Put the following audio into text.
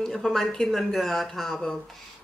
von meinen Kindern gehört habe.